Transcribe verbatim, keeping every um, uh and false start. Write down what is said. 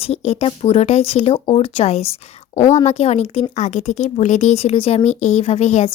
এটা পুরোটাই ছিল ওর চয়েস। ও আমাকে অনেক দিন আগে থেকেই বলে দিয়েছিল যে আমি এইভাবে হেয়ার।